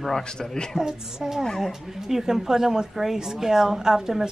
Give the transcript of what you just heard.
Rocksteady. That's sad. You can put him with Grayscale Optimus.